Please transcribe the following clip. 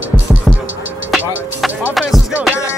All right. Offense, let's go.